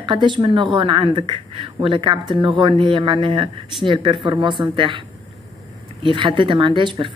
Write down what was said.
قداش من neurone عندك ولا كعبة ال neurone هي معناها شنو هي ال performance نتاعها؟ هي في حد ذاتها ما عندهاش.